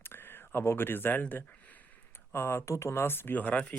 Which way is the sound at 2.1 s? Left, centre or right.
Left.